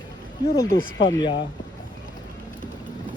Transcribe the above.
Yoruldun spam ya.